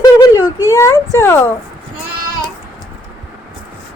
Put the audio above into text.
তুমি লুকিয়ে আছো? হ্যাঁ।